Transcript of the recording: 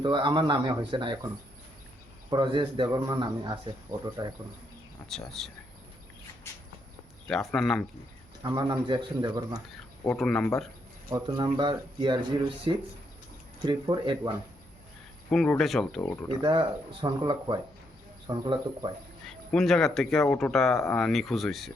তো আমার নামে হয়েছে না এখনো, প্রজেশ দেববর্মা নামে আছে অটোটা এখনো। আচ্ছা, তো আপনার নাম কি? আমার নাম জ্যাকসন দেববর্মা। অটোর number? Auto number TR 06 3481। কোন রোডে চলতো অটোটা? এটা সনকলা খোয়াই, সনকলা তো খোয়াই। কোন জায়গা থেকে অটোটা নিখোঁজ হয়েছে?